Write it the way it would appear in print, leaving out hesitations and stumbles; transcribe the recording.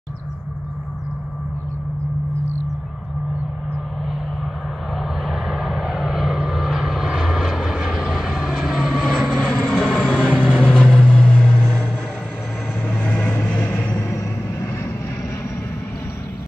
(no speech)